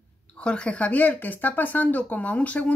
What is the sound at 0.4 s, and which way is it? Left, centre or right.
Speech, centre.